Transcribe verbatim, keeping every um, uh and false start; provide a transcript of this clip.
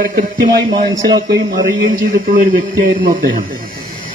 കൃത്യമായി മനസ്സിലാക്കുകയും അറിയുകയും ചെയ്തിട്ടുള്ള ഒരു വ്യക്തിയായിരുന്നു അദ്ദേഹം.